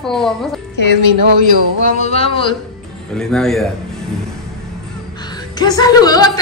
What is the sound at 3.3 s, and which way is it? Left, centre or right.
Speech, centre.